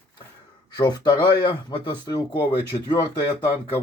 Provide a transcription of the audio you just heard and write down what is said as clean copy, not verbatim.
Що вторая мотострелковая, четвертая танковая.